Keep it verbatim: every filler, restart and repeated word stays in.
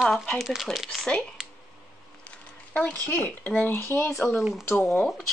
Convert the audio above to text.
Paper clips, see? Really cute. And then here's a little door, which